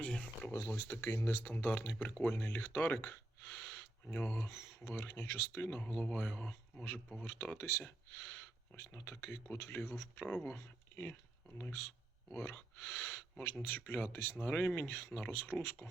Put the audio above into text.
Друзі, привезли ось такий нестандартний прикольний ліхтарик. У нього верхня частина, голова його може повертатися. Ось на такий кут вліво-вправо і вниз вверх. Можна чіплятись на ремінь, на розгрузку.